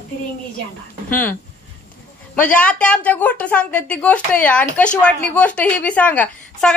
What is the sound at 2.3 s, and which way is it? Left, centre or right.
A woman's voice, centre.